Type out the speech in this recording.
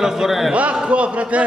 Acqua, fratello.